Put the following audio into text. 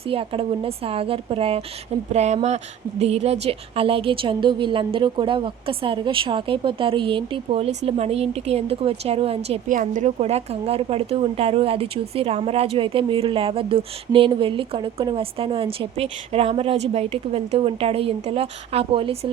అక్కడ ఉన్న సాగర్, ప్రేమ, ధీరజ్ అలాగే చందు వీళ్ళందరూ కూడా ఒక్కసారిగా షాక్ అయిపోతారు. ఏంటి పోలీసులు మన ఇంటికి ఎందుకు వచ్చారు అని చెప్పి అందరూ కూడా కంగారు పడుతూ ఉంటారు. అది చూసి రామరాజు అయితే మీరు లేవద్దు, నేను వెళ్ళి కనుక్కొని వస్తాను అని చెప్పి రామరాజు బయటకు వెళ్తూ ఉంటాడు. ఇంతలో ఆ పోలీసులు.